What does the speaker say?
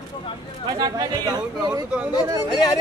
भाई साथ में जाइए। अरे।